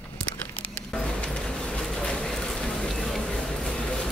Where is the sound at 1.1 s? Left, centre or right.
Left.